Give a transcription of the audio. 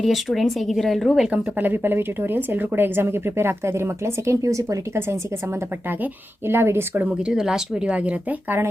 Dear students, ಹೇಗಿದ್ದೀರಾ ಎಲ್ಲರೂ? Welcome to Pallavi Pallavi Tutorials. ಎಲ್ಲರೂ ಕೂಡ ಎಕ್ಸಾಮಿಗೆ ಪ್ರಿಪೇರ್ ಆಗ್ತಾ ಇದ್ದೀರಿ ಮಕ್ಕಳೇ. Second PUC political ಸೈನ್ಸಿಗೆ ಸಂಬಂಧಪಟ್ಟ ಹಾಗೆ ಎಲ್ಲ ವೀಡಿಯೋಸ್ಗಳು ಮುಗಿದು ಇದು ಲಾಸ್ಟ್ ವಿಡಿಯೋ ಆಗಿರುತ್ತೆ. ಕಾರಣ.